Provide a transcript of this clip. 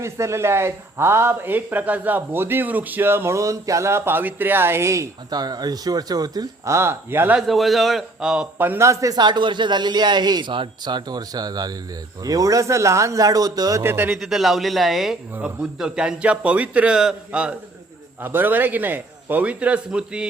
विसरलेले आहेत. हा एक प्रकारचा बोधी वृक्ष म्हणून त्याला पावित्र्य आहे. आता 80 वर्ष होतील. हा, याला जवळजवळ 50 ते 60 वर्ष झालेली आहेत. 60 वर्ष झालेली आहेत, बरोबर. एवढंस लहान झाड होतं, ते त्यांनी तिथं लावलेलं आहे. बुद्ध त्यांच्या पवित्र, बरोबर आहे की नाही, पवित्र स्मृती.